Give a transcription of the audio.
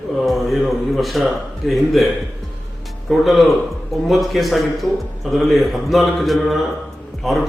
ಏನು ಈ ವರ್ಷ ಹಿಂದೆ ಟೋಟಲ್ 9 ಕೇಸ್ ಆಗಿತ್ತು. ಅದರಲ್ಲಿ 14 ಜನರ ಆರೋಪಿ.